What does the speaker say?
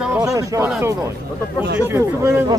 Proszę się odsunąć. No to proszę się.